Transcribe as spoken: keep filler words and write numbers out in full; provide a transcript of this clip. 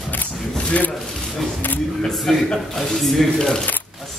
You see, man. You see. You see, you see.